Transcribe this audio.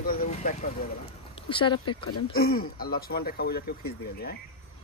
Pack कर दिया। उ सारा पैक कर दम। आ लक्ष्मण रेखा वो जाके खींच दिया जाए।